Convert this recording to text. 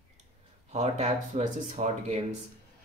Hot apps versus hot games.